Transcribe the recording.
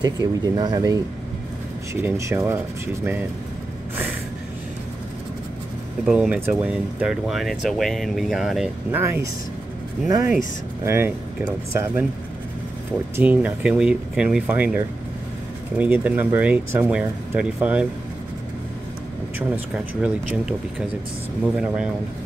Ticket, we did not have 8. She didn't show up. She's mad. Boom, it's a win. Third one, it's a win. We got it. Nice. Nice. All right, good old 7. 14. Now can we find her? Can we get the number 8 somewhere? 35. I'm trying to scratch really gentle because it's moving around.